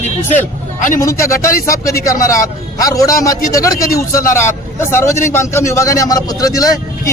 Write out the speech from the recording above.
घुसेल आणि म्हणून त्या गटारी साफ कधी करणार आहात, हा रोडा माती दगड कधी उचलणार आहात? तर सार्वजनिक बांधकाम विभागाने आम्हाला पत्र दिलंय की.